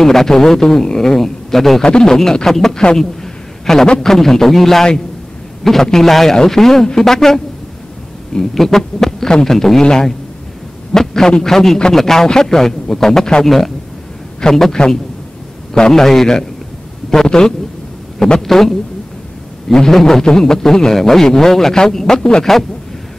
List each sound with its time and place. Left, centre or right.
0.0 s a man's voice: centre
1.8 s a man's voice: centre
3.0 s a sound: centre
4.0 s a man's voice: centre
8.5 s a man's voice: centre
14.4 s a man's voice: centre
19.9 s a man's voice: centre
22.4 s a man's voice: centre